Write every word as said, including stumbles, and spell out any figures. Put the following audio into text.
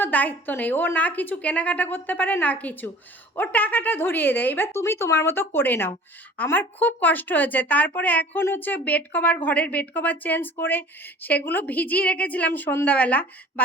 দায়িত্ব নেই। ও না কিছু কেনাকাটা করতে পারে না কিছু, ও টাকাটা ধরিয়ে দেয়, এবার তুমি তোমার মতো করে নাও। আমার খুব কষ্ট হয়েছে। তারপরে এখন হচ্ছে বেড কভার, ঘরের bed cover change করে সেগুলো ভিজিয়ে রেখেছিলাম সন্ধ্যাবেলা।